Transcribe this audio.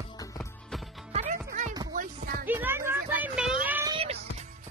How does my voice sound? Do you guys want to play mini games?